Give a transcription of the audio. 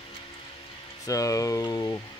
So